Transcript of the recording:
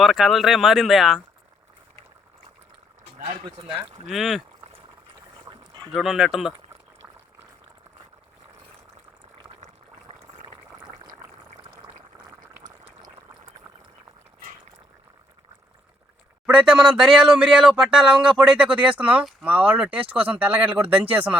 కలరే మారిందయా. దారికి వచ్చిందా? చూడండి ఎట్టుందో. ఇప్పుడైతే మనం ధనియాలు మిరియాలు పట్టా లవంగా పొడి అయితే కొద్దిగా వేసుకుందాం. మా వాళ్ళు టేస్ట్ కోసం తెల్లగడ్డలు కూడా దంచేస్తున్నారు.